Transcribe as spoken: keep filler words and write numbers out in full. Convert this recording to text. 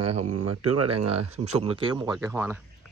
Hôm trước nó đang sung sung nó kéo một vài cái hoa nè.